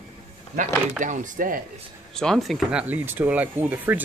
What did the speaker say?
And that goes downstairs. So I'm thinking that leads to like all the fridges.